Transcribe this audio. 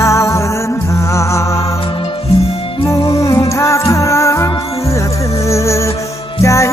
าวเหินห่าง มุ่งทาทางเพื่อเธอ ใจ